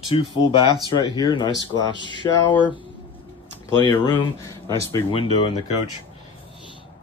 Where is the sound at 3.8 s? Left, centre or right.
Centre.